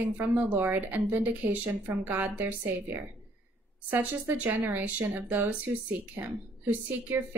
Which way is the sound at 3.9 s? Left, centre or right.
Right.